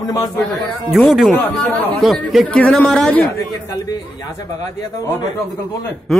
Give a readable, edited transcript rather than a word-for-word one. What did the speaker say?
झूठ झूठ तो किसने मारा जी? कल भी यहाँ से भगा दिया था।